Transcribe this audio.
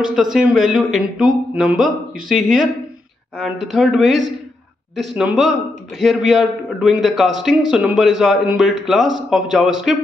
The same value into number, you see here. And the third way is this number, here we are doing the casting. So number is our inbuilt class of JavaScript.